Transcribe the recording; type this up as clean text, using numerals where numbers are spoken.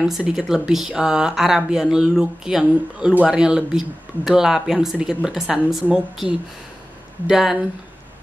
Sedikit lebih Arabian look, yang luarnya lebih gelap, yang sedikit berkesan smoky. Dan